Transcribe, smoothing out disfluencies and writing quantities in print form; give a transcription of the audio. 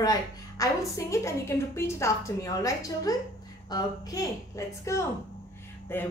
Right, I will sing it and you can repeat it after me, alright children? Okay, let's go. There